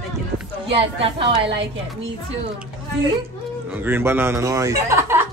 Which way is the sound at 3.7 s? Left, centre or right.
Centre.